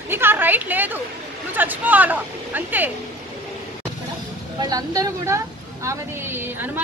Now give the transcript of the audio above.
నీకు ఆ రైట్ లేదు, నువ్వు చచ్చిపోవాలా అంతే. వాళ్ళందరూ కూడా ఆమెది అనుమానం.